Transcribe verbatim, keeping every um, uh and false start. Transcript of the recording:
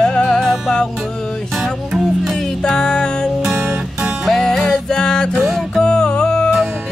Bao người sống ly tan, mẹ già thương con.